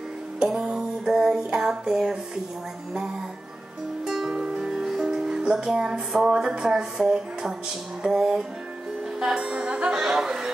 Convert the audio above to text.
Anybody out there feeling mad? Looking for the perfect punching bag?